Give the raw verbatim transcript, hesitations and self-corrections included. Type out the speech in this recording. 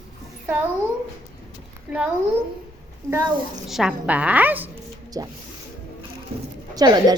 નવ નવ નવ. શાબાશ. ચાલો ચલો.